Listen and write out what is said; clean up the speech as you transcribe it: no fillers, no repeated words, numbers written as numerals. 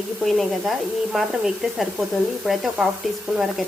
వేగిపోయినాయి కదా, ఈ మాత్రం వేగితే సరిపోతుంది. ఇప్పుడైతే ఒక half tea spoon వరకు.